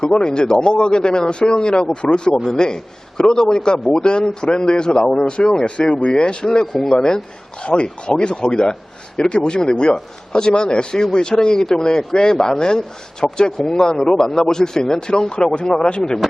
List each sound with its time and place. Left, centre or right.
0.3 s a man's voice: centre
5.6 s a man's voice: left